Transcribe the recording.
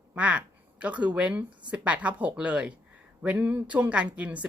มาก ก็คือเว้น 18/6 เลย เว้นช่วงการกิน